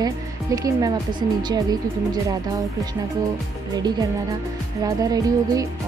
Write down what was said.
लेकिन मैं वापस से नीचे आ गई क्योंकि मुझे राधा और कृष्णा को रेडी करना था। राधा रेडी हो गई।